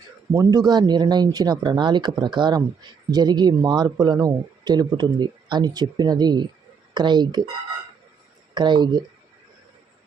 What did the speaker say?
ముందుగా నిర్ణయించిన ప్రణాళిక ప్రకారం జరిగే మార్పులను తెలుపుతుంది అని చెప్పినది క్రైగ్.